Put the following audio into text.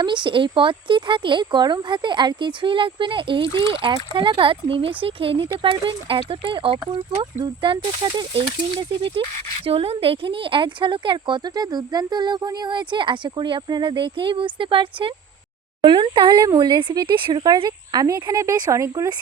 নিরামিষ এই পদটি থাকলে গরম ভাতে আর কিছুই লাগবে না, এই দিয়ে এক থালা ভাত নিমেষে খেয়ে নিতে পারবেন। এতটাই অপূর্ব দুর্দান্ত স্বাদের এই সিম রেসিপিটি। চলুন দেখে নিই এক ঝলকে আর কতটা দুর্দান্ত লোভনীয় হয়েছে। আশা করি আপনারা দেখেই বুঝতে পারছেন। চলুন তাহলে মূল রেসিপিটি শুরু করা যাক। আমি এখানে বেশ অনেকগুলো